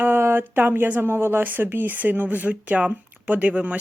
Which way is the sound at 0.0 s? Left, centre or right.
Right.